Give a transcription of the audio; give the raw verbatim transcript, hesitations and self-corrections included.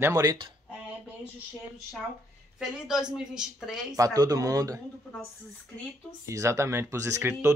Né, Morito? É, beijo, cheiro, tchau. Feliz dois mil e vinte e três pra todo mundo. Mundo, pros nossos inscritos. Exatamente, pros inscritos, todo.